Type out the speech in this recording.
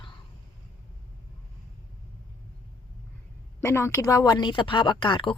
แม่น้องคิดว่าวันนี้สภาพอากาศก็